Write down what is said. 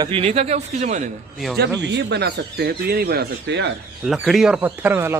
लकड़ी नहीं था क्या उसके जमाने में? जब ये बना सकते हैं तो ये नहीं बना सकते यार। लकड़ी और पत्थर में अलग।